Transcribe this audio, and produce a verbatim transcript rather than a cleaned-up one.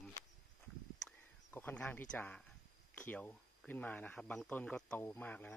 ก็ค่อนข้างที่จะ เขียวขึ้นมานะครับ บางต้นก็โตมากแล้วนะ